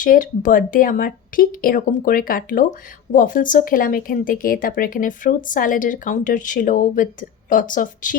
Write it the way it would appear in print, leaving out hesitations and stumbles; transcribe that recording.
Birthday আমার ঠিক এরকম করে কাটলো। ওয়াফলসও খেলাম এখান থেকে। তারপর এখানে ফ্রুট স্যালাডের কাউন্টার ছিল with lots of.